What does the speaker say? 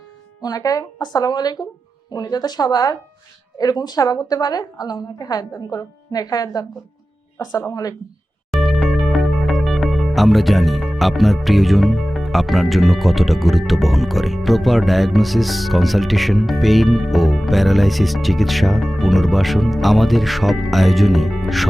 ওনাকে আসসালামু আলাইকুম। উনি যাতে সবার এরকম সেবা করতে পারে, আল্লাহ ওনাকে হায়াত দান করুক, নেক হায়াত দান করুক। আসসালামু আলাইকুম। আমরা জানি আপনার প্রিয়জন আপনার জন্য কতটা গুরুত্ব বহন করে। Proper diagnosis, consultation, pain ও প্যারালাইসিস চিকিৎসা, পুনর্বাসন, আমাদের সব আয়োজনই।